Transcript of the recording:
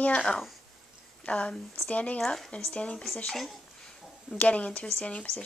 Standing up in a standing position, getting into a standing position.